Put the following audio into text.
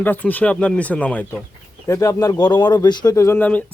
চুষে আপনার নিচে নামাইতো, এতে আপনার গরম আরও বেশি হতো। এই জন্য আমি।